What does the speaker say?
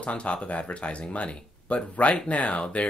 On top of advertising money. But right now, there